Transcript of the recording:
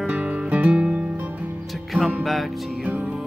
to come back to you.